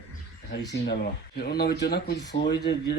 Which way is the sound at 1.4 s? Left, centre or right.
Left.